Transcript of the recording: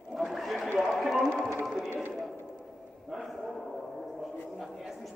Haben 4 Kilo abgenommen, bisschen trainiert. Nice. Nach der ersten.